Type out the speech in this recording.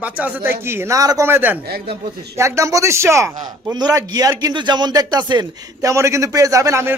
বাচ্চা আছে তাই কি না আর কমায় দেন? একদম 2500। একদম 2500। হ্যাঁ। বন্ধুরা, গিয়ার কিন্তু যেমন দেখতাছেন তেমনই কিন্তু পেয়ে যাবেন। আমি।